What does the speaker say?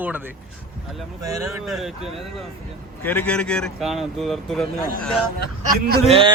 പോണത്. കേറി കേറി കേറി. കാണാം, തുടർന്ന് കാണാം.